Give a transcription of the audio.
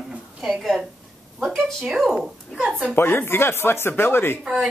Okay, good. Look at you. You got some. Boy, you got flexibility. For a